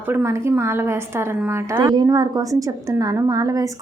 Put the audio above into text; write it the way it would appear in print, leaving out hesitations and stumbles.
అప్పుడు మనకి మాల వేస్తారనమాట. తెలియని వారి కోసం చెప్తున్నాను. మాల.